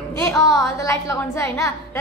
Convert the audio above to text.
ए अँ, अहिले त लाइट लगाउनु छ होइन।